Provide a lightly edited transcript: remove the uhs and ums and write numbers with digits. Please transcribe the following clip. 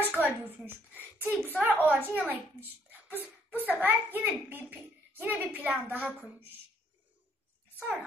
Başka ağaca uçmuş. Tilki bu sefer o ağacın yanına gitmiş. Bu sefer yine bir plan daha kurmuş. Sonra.